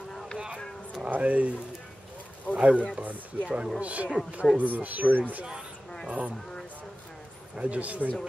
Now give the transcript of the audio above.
I would bunt if I was pulling the strings. I just think.